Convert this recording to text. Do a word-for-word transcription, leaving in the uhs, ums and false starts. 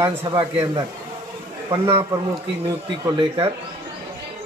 विधानसभा के अंदर पन्ना प्रमुख की नियुक्ति को लेकर।